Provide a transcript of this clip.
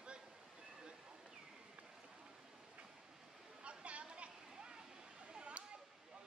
អត់ដើមមក។